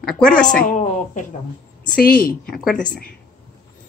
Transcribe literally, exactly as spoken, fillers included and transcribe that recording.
Acuérdese. Oh, perdón. Sí, acuérdese.